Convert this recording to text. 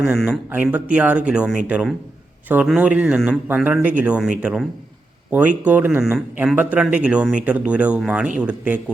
നിന്നും 56 കിലോമീറ്ററും ഷൊർണൂരിൽ നിന്നും 12 കിലോമീറ്ററും കോഴിക്കോട് നിന്നും 82 കിലോമീറ്റർ ദൂരവുമാണ് ഇവിടത്തേക്ക്.